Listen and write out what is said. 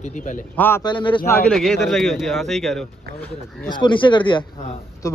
थी पहले। हाँ पहले मेरे इसमें आगे लगी है, इधर लगी होती है। हाँ सही कह रहे हो, उसको नीचे कर दिया। हाँ। तो।